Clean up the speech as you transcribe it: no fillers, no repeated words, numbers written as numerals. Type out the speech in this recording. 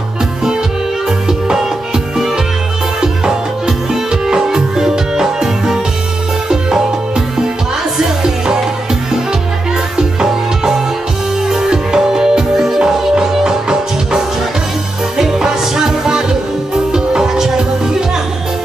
Ning pasar baru, pacar menghilang.